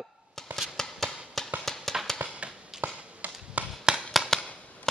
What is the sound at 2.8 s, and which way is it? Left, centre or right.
Tap, right.